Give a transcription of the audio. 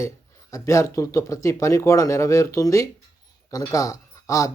అభ్యర్థులతో ప్రతి పని కూడా నెరవేరుతుంది. కనుక ఆ.